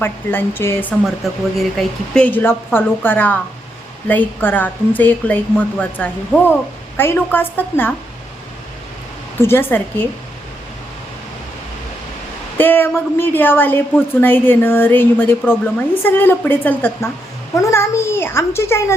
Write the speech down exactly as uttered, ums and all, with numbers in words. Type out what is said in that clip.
पाटलांचे समर्थक वगैरे काही की पेजला फॉलो करा, लाईक करा, तुमचं एक लाईक महत्त्वाचं आहे. हो, काही लोक असतात ना तुझ्यासारखे, ते मग मीडियावाले पोचू नाही देणं, रेंजमध्ये प्रॉब्लेम आहे, हे सगळे लपडे चालतात ना. म्हणून आम्ही आमचे चॅनल.